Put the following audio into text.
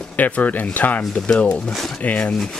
effort and time to build, and